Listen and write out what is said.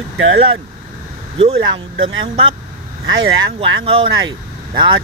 Trở lên, vui lòng đừng ăn bắp hay là ăn quả ngô này. Đó.